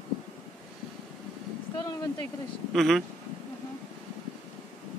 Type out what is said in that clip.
В сторону вон той крыши. Угу.